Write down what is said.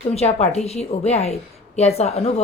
तुमच्या पाठीशी उभे आहेत याचा अनुभव.